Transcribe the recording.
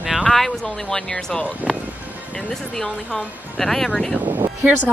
Now, I was only 1 year old, and this is the only home that I ever knew. Here's a